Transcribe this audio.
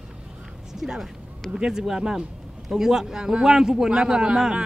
Sikiraba. Obugezi bwa maama. Obwanvu bwonna bwa maama.